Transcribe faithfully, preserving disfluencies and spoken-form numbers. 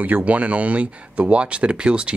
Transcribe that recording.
Your one and only, the watch that appeals to